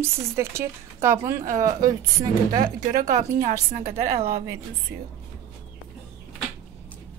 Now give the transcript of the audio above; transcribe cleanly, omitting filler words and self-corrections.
Sizdəki qabın ölçüsünə görə qabın yarısına qədər əlavə edin suyu.